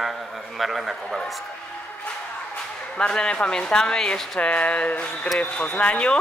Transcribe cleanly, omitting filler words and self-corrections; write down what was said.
Marlena Kowalewska. Marlenę pamiętamy jeszcze z gry w Poznaniu.